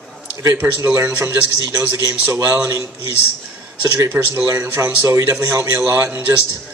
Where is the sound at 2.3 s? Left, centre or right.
Right.